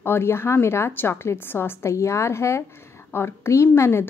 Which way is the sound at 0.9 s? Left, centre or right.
Left.